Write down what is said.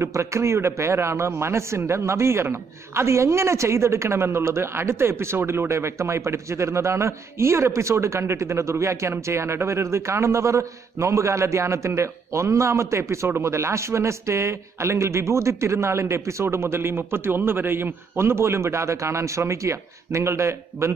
പ്രക്രിയയുടെ പേരാണ് മനസ്സിന്റെ നവീകരണം. അത് എങ്ങനെ ചെയ്തെടുക്കണമെന്നുള്ളത് അടുത്ത എപ്പിസോഡിലൂടെ വ്യക്തമായി പഠിപ്പിച്ചു തരുന്നതാണ്. ഈ ഒരു എപ്പിസോഡ് കണ്ടിട്ട് ഇതിനെ ദുർവ്യാഖ്യാനം ചെയ്യാൻ ഇടവരരുത്. കാണുന്നവർ നോമ്പുകാല ധ്യാനത്തിന്റെ ഒന്നാമത്തെ എപ്പിസോഡ് മുതൽ, ആഷ് വെനസ്ഡേ അല്ലെങ്കിൽ വിഭൂതി തിരുനാളിന്റെ എപ്പിസോഡ് മുതൽ ഈ 31 വരെയും ഒന്നുപോലും വിടാതെ കാണാൻ ശ്രമിക്കുക. നിങ്ങളുടെ